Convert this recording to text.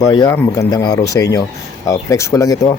Barya, magandang araw sa inyo. Flex ko lang ito.